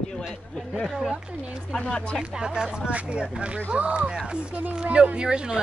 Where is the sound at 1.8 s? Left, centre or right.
Centre.